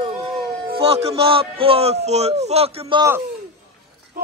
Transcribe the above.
Fuck him up, Foot. Fuck him up.